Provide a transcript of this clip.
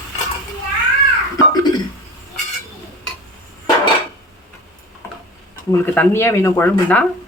உங்களுக்கு தண்ணியாக வேணும் குழம்புனா.